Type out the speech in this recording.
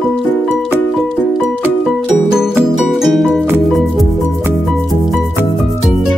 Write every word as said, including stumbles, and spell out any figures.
(no speech)